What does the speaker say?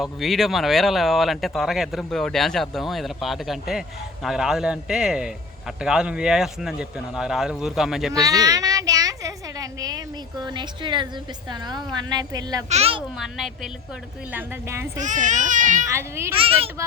ఒక వీడియో మనం వైరల్ అవ్వాలంటే త్వరగా ఇద్దరం పోయి డ్యాన్స్ చేద్దాం ఏదైనా పాట కంటే. నాకు రాదులే అంటే అట్ట కాదు నువ్వు వేయాల్సిందని చెప్పాను. నాకు రాదులే ఊరుకోమని చెప్పేసి. మా నాన్న డ్యాన్స్ చేసాడండి. మీకు నెక్స్ట్ వీడియో చూపిస్తాను. మా అన్నయ్య పెళ్ళప్పుడు మా అన్నయ్య పెళ్లి కొడుకు వీళ్ళందరూ డ్యాన్స్ చేశారు. అది వీడియో పెట్టు.